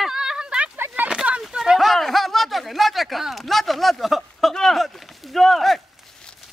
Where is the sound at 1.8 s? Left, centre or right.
Centre.